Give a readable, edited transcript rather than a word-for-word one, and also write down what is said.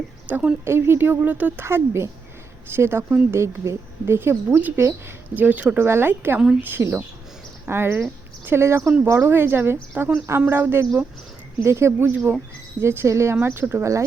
তখন এই ভিডিওগুলো তো থাকবে, সে তখন দেখবে, দেখে বুঝবে যে ও ছোটোবেলায় কেমন ছিল। আর ছেলে যখন বড় হয়ে যাবে তখন আমরাও দেখব, দেখে বুঝবো যে ছেলে আমার ছোটোবেলায়।